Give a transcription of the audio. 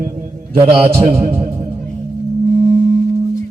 যারা আছেন।